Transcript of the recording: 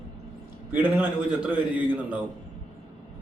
പീഡനങ്ങൾ അനുഭവിച്ച് എത്ര പേര് ജീവിക്കുന്നുണ്ടാവും?